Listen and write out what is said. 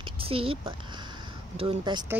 can see, but I'm doing the best I